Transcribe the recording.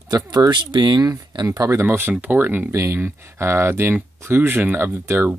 The first being, and probably the most important being, the inclusion of their